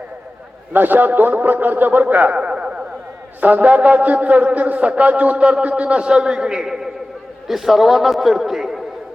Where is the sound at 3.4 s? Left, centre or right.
Right; by 8.8 s centre.